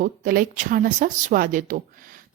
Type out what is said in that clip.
त्याला एक छान असा स्वाद येतो.